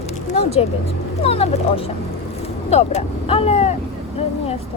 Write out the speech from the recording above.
No 9, no nawet 8. Dobra, ale no nie jest to.